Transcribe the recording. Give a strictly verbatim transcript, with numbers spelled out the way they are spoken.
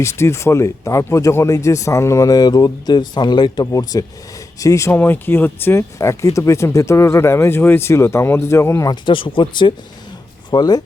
বৃষ্টির ফলে তারপর যখন এই যে সান মানে রোদের সানলাইটটা পড়ছে, সেই সময় কী হচ্ছে, একই তো পেছন ভেতরে ওটা ড্যামেজ হয়েছিল, তার মধ্যে যখন মাটিটা শুকোচ্ছে, ফলে।